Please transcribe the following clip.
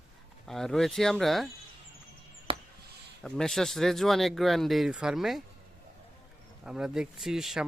আর রয়েছি আমরা Messrs Rezwan agro and dairy ফার্মে। আমরা দেখছি।